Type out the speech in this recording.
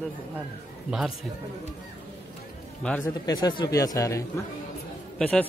बाहर से तो 50 रुपया से आ रहे हैं। 50।